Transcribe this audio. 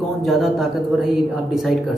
कौन ज़्यादा ताकतवर है ये आप डिसाइड कर।